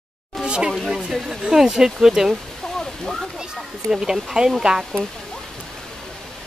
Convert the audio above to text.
Die Schildkröte. Schildkröte. Jetzt sind wir wieder im Palmgarten.